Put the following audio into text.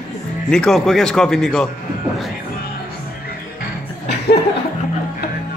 Niko, ku e ke shkopin, Niko?